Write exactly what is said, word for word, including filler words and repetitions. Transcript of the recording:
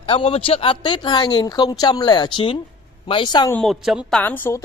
Em có một chiếc Altis hai nghìn không trăm lẻ chín, máy xăng một chấm tám số.